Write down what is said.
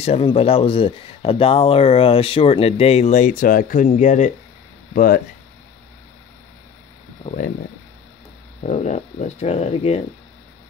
But I was a dollar short and a day late, so I couldn't get it. But, oh, wait a minute. Hold up. Let's try that again.